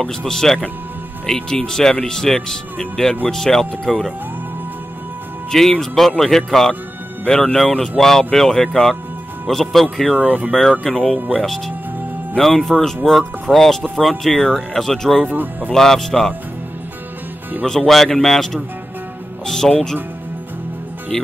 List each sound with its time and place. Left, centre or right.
0.0 s speech: centre
5.5 s speech: centre
12.4 s speech: centre
15.2 s speech: right
15.7 s speech: centre
17.6 s speech: centre